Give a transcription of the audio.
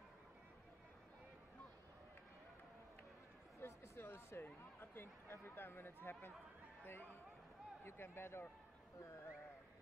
It's still the same. I think every time when it's happened, you can better.